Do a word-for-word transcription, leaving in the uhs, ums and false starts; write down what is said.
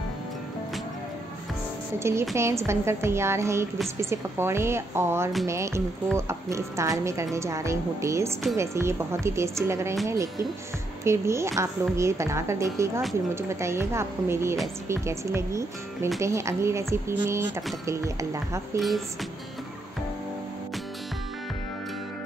तो चलिए फ्रेंड्स, बनकर तैयार हैं ये क्रिस्पी से पकौड़े और मैं इनको अपने इफ्तार में करने जा रही हूँ टेस्ट। वैसे ये बहुत ही टेस्टी लग रहे हैं, लेकिन फिर भी आप लोग ये बना कर देखिएगा, फिर मुझे बताइएगा आपको मेरी ये रेसिपी कैसी लगी। मिलते हैं अगली रेसिपी में, तब तक के लिए अल्लाह हाफिज़।